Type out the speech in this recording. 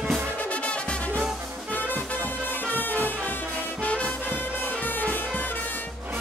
(no speech)